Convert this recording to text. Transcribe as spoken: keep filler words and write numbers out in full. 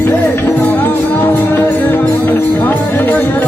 Ram Ram.